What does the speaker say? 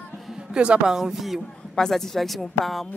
Que ce soit par envie, par satisfaction, par amour.